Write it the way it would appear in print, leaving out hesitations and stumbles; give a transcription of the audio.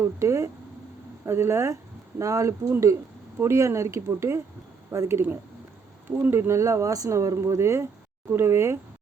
விட்டு அதில் 4 பூண்டு பொடியாக நறுக்கி போட்டு வதக்கிடுங்க. பூண்டு நல்லா வாசனை வரும்போது கூடவே.